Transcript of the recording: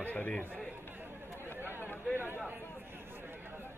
Salir.